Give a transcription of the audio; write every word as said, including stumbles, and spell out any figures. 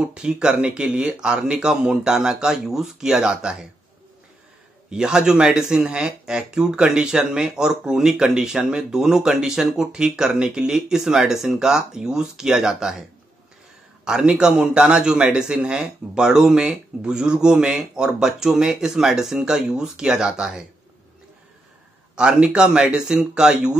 ठीक करने के लिए आर्निका मोन्टाना का यूज किया जाता है। यह जो मेडिसिन है एक्यूट कंडीशन में और क्रोनिक कंडीशन में दोनों कंडीशन को ठीक करने के लिए इस मेडिसिन का यूज किया जाता है। आर्निका मोन्टाना जो मेडिसिन है बड़ों में, बुजुर्गों में और बच्चों में इस मेडिसिन का यूज किया जाता है। आर्निका मेडिसिन का यूज।